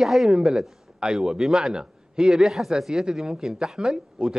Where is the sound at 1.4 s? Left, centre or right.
Centre.